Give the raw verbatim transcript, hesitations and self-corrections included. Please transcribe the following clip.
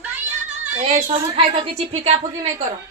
ଏ ସବୁ ଖାଇଥ, କିଛି ଫିକା ଫୁକି ନାଇଁ କର।